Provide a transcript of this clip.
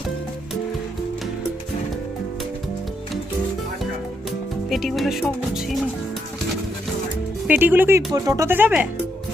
পেটিগুলো সব গুছিয়ে নি। পেটিগুলো কি টোটোতে যাবে?